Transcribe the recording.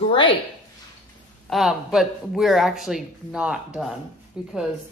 Great. But we're actually not done because